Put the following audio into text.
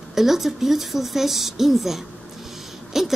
A lot of beautiful fish in the. انت.